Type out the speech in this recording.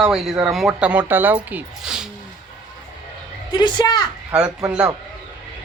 लावायली जरा मोठा मोठा लाव की. त्रिशा. हळद पण लाव.